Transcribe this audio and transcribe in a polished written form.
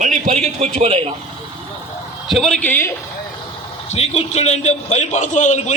మళ్ళీ పరిగెత్తుకొచ్చేవాడు ఆయన. చివరికి శ్రీకృష్ణుడు అంటే భయపడుతున్నారు అనుకుని.